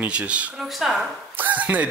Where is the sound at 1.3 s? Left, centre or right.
Right.